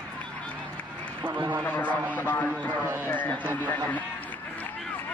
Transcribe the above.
Number 1 Pass intended.